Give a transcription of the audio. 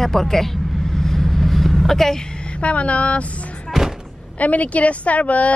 Sé por qué. Ok, vámonos. Emily quiere Starbucks.